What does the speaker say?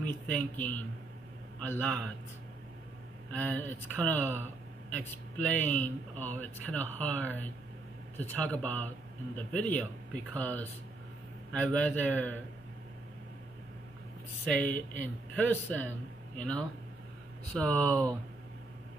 Me thinking a lot, and it's kind of explained, or it's kind of hard to talk about in the video because I rather say in person, you know. So.